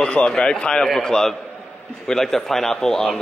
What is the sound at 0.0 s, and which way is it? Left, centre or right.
A man's voice, left.